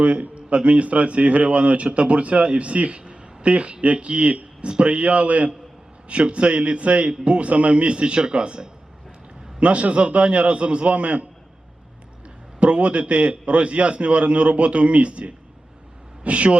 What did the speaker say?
Адміністрації Ігоря Івановича Табурця і всіх тих, які сприяли, щоб цей ліцей був саме в місті Черкаси. Наше завдання разом з вами проводити роз'яснювальну роботу в місті. Що